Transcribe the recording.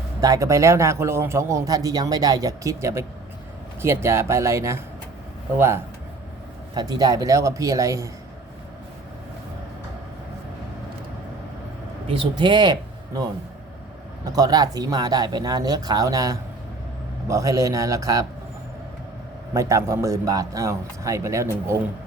ได้กันไปแล้วนะคนละองค์สององค์ท่านที่ยังไม่ได้อย่าคิดอย่าไป เครียดอย่าไปอะไรนะ เพราะว่า ท่านที่ได้ไปแล้วก็พี่อะไร พี่สุเทพโน่น นครราชสีมาได้ไปนะเนื้อขาวนะ บอกให้เลยนะราคา ไม่ต่ำกว่า10,000 บาทอ้าวให้ไปแล้วหนึ่งองค์